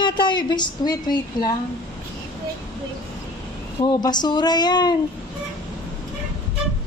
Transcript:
Tayo, biscuit, wait lang. Oh, basura yan.